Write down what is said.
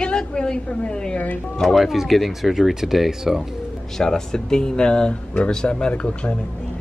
You look really familiar. My wife is getting surgery today, so shout out to Dina, Riverside Medical Clinic.